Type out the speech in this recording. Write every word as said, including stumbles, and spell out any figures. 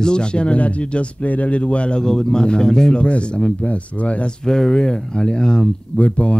Luciano that you just played a little while ago with Mafia and You know, I'm very Fluxy. impressed. I'm impressed. Right. That's very rare. Ali, um, Word Power.